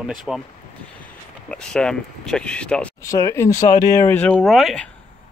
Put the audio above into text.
On this one. Let's check if she starts. So inside here is all right.